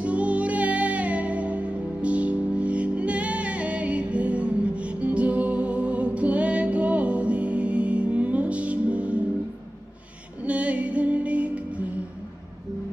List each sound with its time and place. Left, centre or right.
0.0 s music: centre
10.4 s music: centre